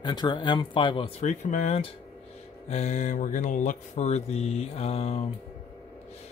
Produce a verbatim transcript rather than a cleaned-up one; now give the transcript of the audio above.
Enter a M five oh three command, and we're gonna look for the um,